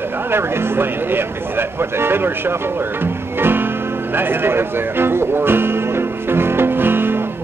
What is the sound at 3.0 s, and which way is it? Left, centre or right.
Music, right.